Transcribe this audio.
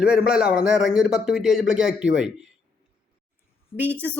വരുമ്പോഴല്ല, അവിടെ നിന്ന് ഇറങ്ങി ഒരു 10 മിനിറ്റ് കഴിഞ്ഞപ്പോഴേക്ക് ആക്റ്റീവായി. ബീച്ച്.